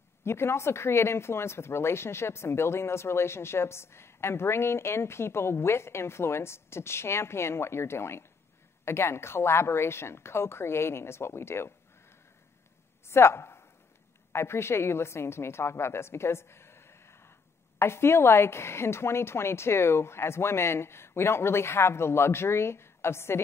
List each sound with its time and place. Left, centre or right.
0.2 s a woman's voice: left